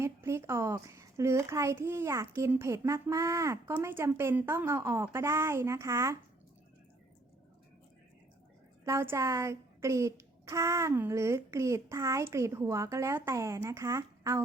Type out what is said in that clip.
ม็ดพริกออก หรือใครที่อยากกินเผ็ดมากๆ ก็ไม่จำเป็นต้องเอาออกก็ได้นะคะ เราจะกรีดข้างหรือกรีดท้ายกรีดหัวก็แล้วแต่นะคะ เอา